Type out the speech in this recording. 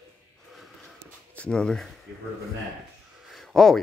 It's another. You've heard of a Nash? Oh,